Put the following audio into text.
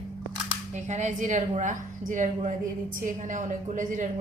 এখানে জিরার গুঁড়া দিয়ে দিচ্ছি। এখানে অনেকগুলো জিরার।